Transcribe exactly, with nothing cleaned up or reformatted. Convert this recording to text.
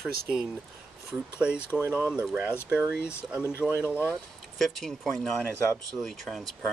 Interesting fruit plays going on. The raspberries I'm enjoying a lot. fifteen point nine is absolutely transparent.